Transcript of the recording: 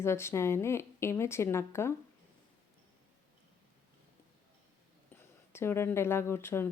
వచ్చినాయని. ఈమె చిన్నక్క. చూడండి ఎలా కూర్చొని.